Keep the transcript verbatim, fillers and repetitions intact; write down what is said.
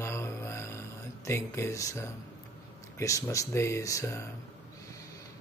Uh, I think is uh, Christmas Day is uh,